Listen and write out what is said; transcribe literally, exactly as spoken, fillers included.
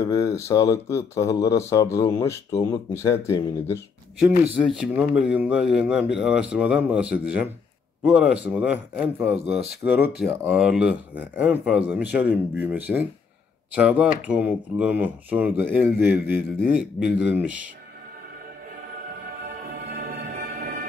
Ve sağlıklı tahıllara sardırılmış tohumluk misel teminidir. Şimdi size iki bin on bir yılında yayınlanan bir araştırmadan bahsedeceğim. Bu araştırmada en fazla sklerotia ağırlığı ve en fazla miselyum büyümesinin çavdar tohumu kullanımı sonucunda elde edildiği bildirilmiş.